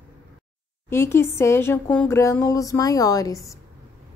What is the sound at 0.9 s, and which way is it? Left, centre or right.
Speech, centre.